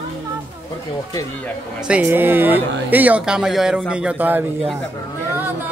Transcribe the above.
Porque vos querías comer. Sí. Y yo, cama, yo era un niño todavía.